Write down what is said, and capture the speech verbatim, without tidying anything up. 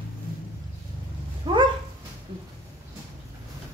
Huh?